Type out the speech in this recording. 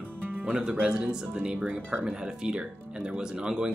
One of the residents of the neighboring apartment had a feeder, and there was an ongoing